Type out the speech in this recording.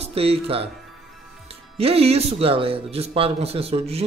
Gostei, cara. E é isso, galera. Disparo com sensor de